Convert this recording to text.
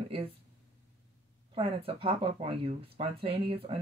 Is planning to pop up on you. Spontaneous,